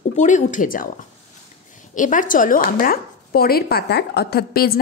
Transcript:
উপরে উঠে যাওয়া। এবার চলো আমরা পরের পাতার, অর্থাৎ পেজ